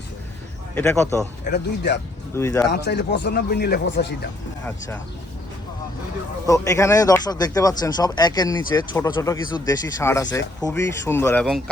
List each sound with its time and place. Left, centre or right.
0.8 s speech: centre
1.5 s speech: left
2.3 s speech: centre
2.6 s speech: left
6.5 s speech: centre